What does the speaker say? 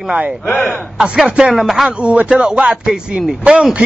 Askarteenna maxaan uubatada uga adkaysiinay?